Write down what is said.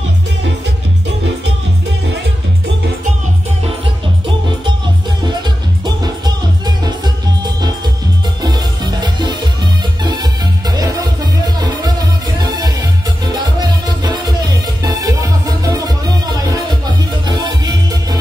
A ver, vamos a hacer la rueda más grande, la rueda más grande. Y va pasando uno por uno a bailar el pasito de Monkey.